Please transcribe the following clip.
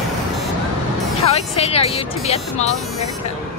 How excited are you to be at the Mall of America?